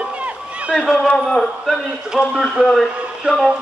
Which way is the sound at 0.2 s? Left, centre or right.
Right.